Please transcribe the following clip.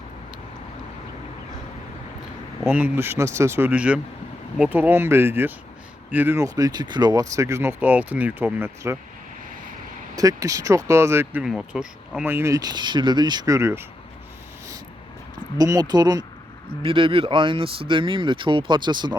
Onun dışında size söyleyeceğim. Motor 10 beygir, 7.2 kW, 8.6 Nm. Tek kişi çok daha zevkli bir motor ama yine iki kişiyle de iş görüyor. Bu motorun birebir aynısı demeyeyim de çoğu parçasını